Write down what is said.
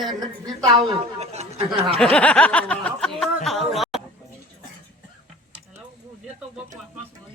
પીતા આવું.